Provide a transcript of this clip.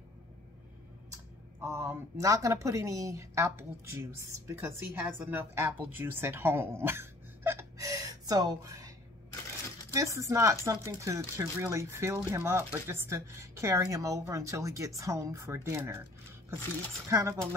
Not going to put any apple juice because he has enough apple juice at home. So this is not something to really fill him up, but just to carry him over until he gets home for dinner, because he eats kind of a